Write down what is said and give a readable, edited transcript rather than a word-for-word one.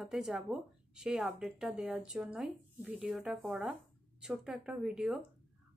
যাব, সেই আপডেটটা দেওয়ার জন্যই ভিডিওটা করা, ছোট্ট একটা ভিডিও।